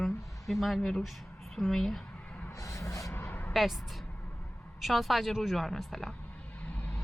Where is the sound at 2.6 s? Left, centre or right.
Left.